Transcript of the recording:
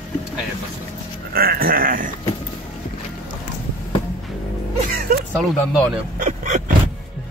Basta. Saluta Antonio.